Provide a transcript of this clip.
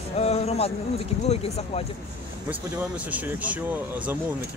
Громад, ну, таких великих захватів. Ми сподіваємося, що якщо замовники